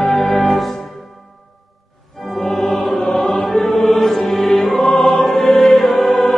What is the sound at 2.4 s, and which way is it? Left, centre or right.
Music, centre.